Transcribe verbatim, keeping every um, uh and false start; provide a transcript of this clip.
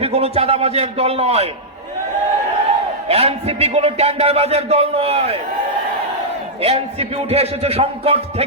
কোনো চাঁদাবাজের দল নয়, এনসিপি কোনো টেন্ডারবাজের দল নয়। এনসিপি উঠে এসেছে সংকট থেকে।